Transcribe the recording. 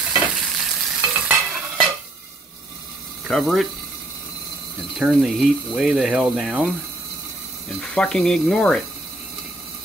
Cover it and turn the heat way the hell down and fucking ignore it.